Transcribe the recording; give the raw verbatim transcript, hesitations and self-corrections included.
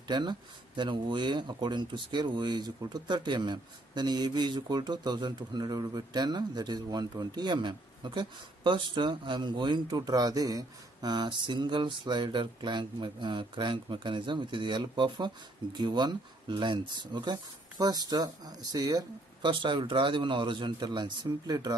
ten, then O A according to scale O A is equal to thirty millimeters, then A B is equal to thousand two hundred divided by ten, that is one twenty millimeters. Okay, first uh, I am going to draw the uh, single slider crank, me uh, crank mechanism with the help of uh, given lengths. Okay, first uh, see here, first I will draw the one horizontal line. Simply draw.